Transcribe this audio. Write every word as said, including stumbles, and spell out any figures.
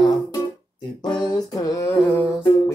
The Blue's Clues.